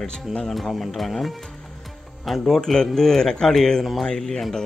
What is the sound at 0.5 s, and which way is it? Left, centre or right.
Speech, centre.